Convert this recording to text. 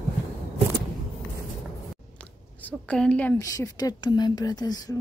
So currently I'm shifted to my brother's room.